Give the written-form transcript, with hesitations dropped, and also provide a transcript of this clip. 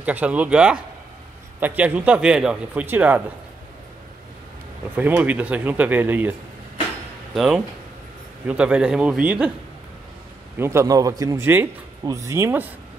Encaixar no lugar. Tá aqui a junta velha, ó, já foi tirada. Ela foi removida essa junta velha aí, ó. Então, junta velha removida, junta nova aqui no jeito, os ímãs.